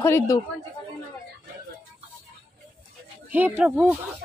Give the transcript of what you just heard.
खरीद दो। हे प्रभु।